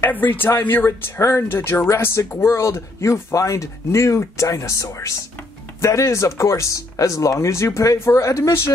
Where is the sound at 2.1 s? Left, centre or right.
Left.